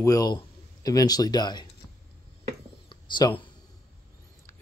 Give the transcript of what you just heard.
Will eventually die. So.